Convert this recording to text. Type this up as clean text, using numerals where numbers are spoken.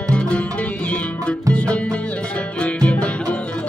(no speech)